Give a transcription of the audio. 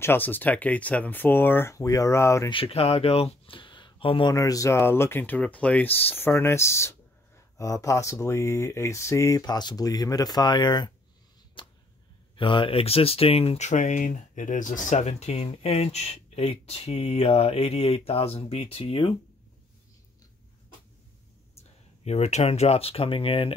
Chelsus Tech 874. We are out in Chicago. Homeowners looking to replace furnace, possibly AC, possibly humidifier. Existing Trane, it is a 17-inch, 88,000 BTU. Your return drops coming in